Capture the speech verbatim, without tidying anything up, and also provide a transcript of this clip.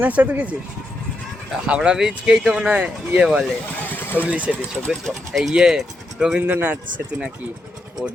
সেতু গেছিস? হাওড়া ব্রিজকেই তো মনে হয় ইয়ে বলে, হুগলি সেতু, সবুজ ইয়ে রবীন্দ্রনাথ সেতু নাকি।